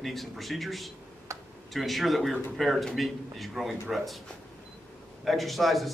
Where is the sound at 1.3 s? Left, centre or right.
Right.